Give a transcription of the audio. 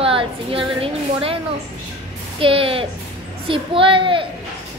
Al señor Lenín Moreno que si puede.